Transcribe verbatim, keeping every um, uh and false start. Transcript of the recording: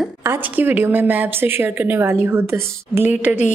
आज की वीडियो में मैं आपसे शेयर करने वाली हूँ this glittery.